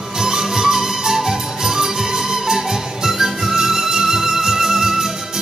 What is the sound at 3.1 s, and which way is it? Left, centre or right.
Music, centre.